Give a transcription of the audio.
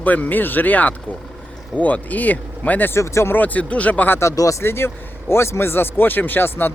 Міжрядку. От. І в мене в цьому році дуже багато дослідів. Ось ми заскочимо зараз на.